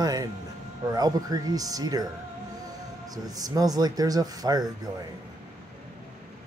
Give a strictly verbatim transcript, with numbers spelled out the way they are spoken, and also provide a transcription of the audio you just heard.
Or Albuquerque cedar. So it smells like there's a fire going.